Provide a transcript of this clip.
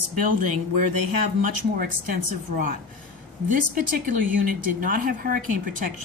Building where they have much more extensive rot. This particular unit did not have hurricane protection.